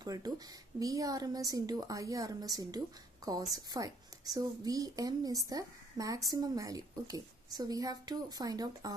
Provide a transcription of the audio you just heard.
Equal to VRMS into IRMS into cos phi. So Vm is the maximum value. Okay, so we have to find out.